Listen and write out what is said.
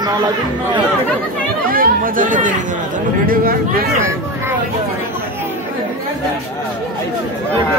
मजाले देखिँदैन भिडियो।